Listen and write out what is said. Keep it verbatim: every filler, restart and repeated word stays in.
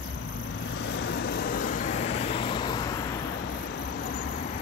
(no speech)